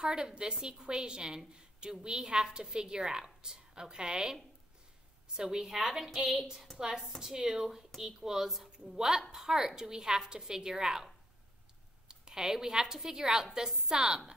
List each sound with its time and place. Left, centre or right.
0.0 s a woman's voice: right
5.7 s a woman's voice: centre
6.3 s a woman's voice: right
12.1 s a woman's voice: right